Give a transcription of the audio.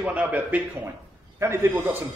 Anyone know about Bitcoin? How many people have got some